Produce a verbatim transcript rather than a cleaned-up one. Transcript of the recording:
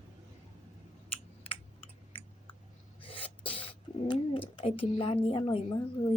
อืมไอติมร้านนี้อร่อยมากเลย